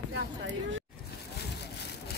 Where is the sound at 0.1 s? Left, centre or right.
Right.